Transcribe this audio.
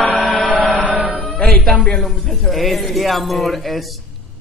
Ey, también los muchachos. Este amor es.